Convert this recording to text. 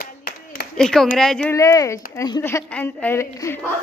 Congratulation.